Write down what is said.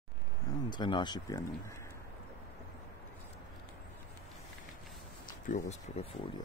Ja, Drainagebirnen. Pyrus pyrifolia.